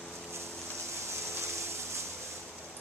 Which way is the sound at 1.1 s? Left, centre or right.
Right.